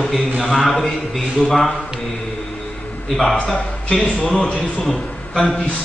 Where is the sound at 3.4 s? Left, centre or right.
Centre.